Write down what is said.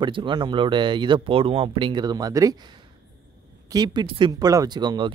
படிச்சிருக்கோம், நம்மளோட இதை போடுவோம் அப்படிங்கிறது மாதிரி கீப் it சிம்பிளாக வச்சுக்கோங்க. ஓகே.